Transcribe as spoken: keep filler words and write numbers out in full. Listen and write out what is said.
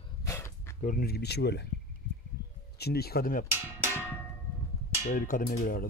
Gördüğünüz gibi içi böyle. İçinde iki kademe yaptım. Böyle bir kademeye göre ayarladım.